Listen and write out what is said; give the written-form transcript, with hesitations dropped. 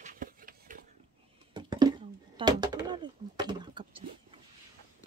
일단 콜라를 먹긴 아깝잖아요.